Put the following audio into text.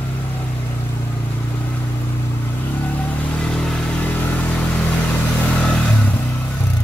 (no speech)